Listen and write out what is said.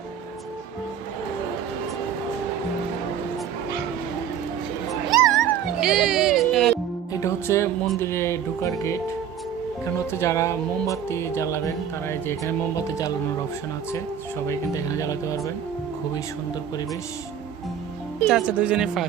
এটা হচ্ছে মন্দিরে ঢোকার গেট। এখানে হচ্ছে যারা মোমবাতি জ্বালাবেন তারা এই যে এখানে মোমবাতি জ্বালানোর অপশন আছে, সবাই কিন্তু এখানে জ্বালাতে পারবেন। খুবই সুন্দর পরিবেশ। আচ্ছা, দুজনে ফার্স্ট।